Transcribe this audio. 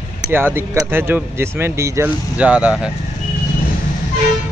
क्या दिक्कत है जो जिसमें डीजल जा रहा है।